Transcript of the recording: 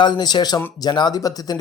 ശേഷം ജനാധിപത്യത്തിന്റെ.